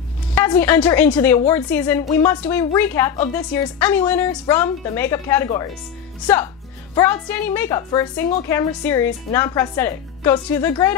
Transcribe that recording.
As we enter into the award season, we must do a recap of this year's Emmy winners from the makeup categories. So, for outstanding makeup for a single camera series, non-prosthetic, goes to the great